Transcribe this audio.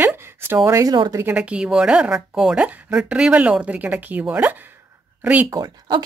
സ്റ്റോറേജിൽ ഓർത്തിരിക്കേണ്ട keyword record, റിട്രീവലിൽ ഓർത്തിരിക്കേണ്ട keyword recall. Okay.